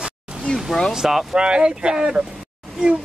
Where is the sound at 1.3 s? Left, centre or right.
Right.